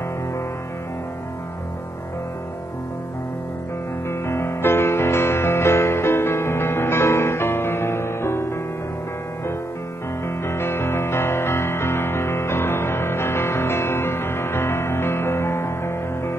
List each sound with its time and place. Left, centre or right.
4.1 s music: left
10.2 s music: left